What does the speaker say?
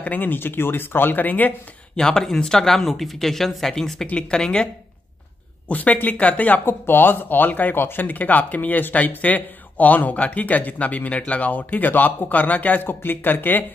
करेंगे, नीचे की ओर स्क्रॉल करेंगे, यहां पर Instagram notification settings पे क्लिक करेंगे। उस पर क्लिक करते ही आपको पॉज ऑल का एक ऑप्शन दिखेगा, आपके में ये इस टाइप से ऑन होगा, ठीक है, जितना भी मिनट लगा हो, ठीक है। तो आपको करना क्या है, इसको क्लिक करके